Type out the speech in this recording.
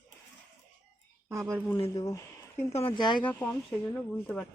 আবার বুনে দেবো, কিন্তু আমার জায়গা কম সেজন্য বুনতে পারছি।